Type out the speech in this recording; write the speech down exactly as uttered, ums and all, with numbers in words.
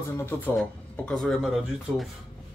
No to co? Pokazujemy rodziców.